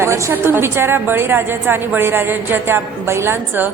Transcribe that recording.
वर्षातून बिचारा बळीराजाचा आणि बळीराजाच्या त्या बैलांचं.